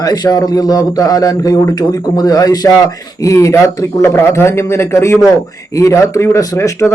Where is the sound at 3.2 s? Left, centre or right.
Left.